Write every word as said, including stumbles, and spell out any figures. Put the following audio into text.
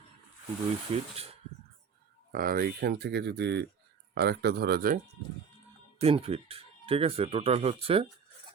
দুই ফিট, আর এইখান থেকে যদি আরেকটা ধরা যায় তিন ফিট, ঠিক আছে। টোটাল হচ্ছে।